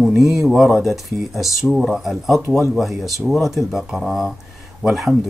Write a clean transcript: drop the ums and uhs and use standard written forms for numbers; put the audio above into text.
وردت في السورة الأطول وهي سورة البقرة. والحمد.